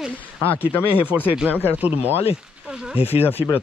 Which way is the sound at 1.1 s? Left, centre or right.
Right.